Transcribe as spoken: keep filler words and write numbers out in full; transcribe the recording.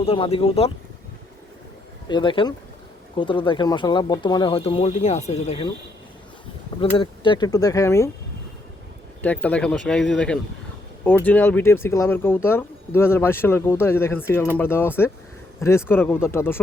কবুতর, মাদি কবুতর। এই দেখেন কবুতরটা দেখেন মাশাআল্লাহ, বর্তমানে হয়তো মোল্টিংয়ে আছে। এই যে দেখেন, আপনাদের ট্যাগটা একটু দেখাই আমি, ট্যাগটা দেখেন দর্শক। এই যে দেখেন অরিজিনাল বিটিএফসি ক্লাবের কবুতর, দুই হাজার বাইশ সালের কবুতর। এই যে দেখেন সিরিয়াল নাম্বার দেওয়া আছে, রেস করা কবুতরটা দর্শক।